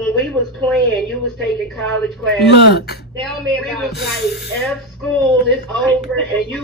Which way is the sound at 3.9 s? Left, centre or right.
Left.